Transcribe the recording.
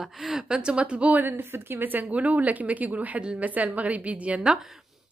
فأنتم طلبوا وأنا ننفذ كما تنقولوا، ولا كما كيقولوا واحد المثل المغربي ديالنا.